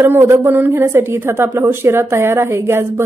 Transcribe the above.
तर मोदक बनवून घेण्यासाठी इथं आता आपला हो शिरा तयार आहे. गॅस बंद.